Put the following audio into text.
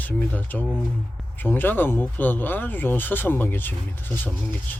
있습니다. 조금 종자가 무엇보다도 아주 좋은 서산만개치입니다. 서산만개치.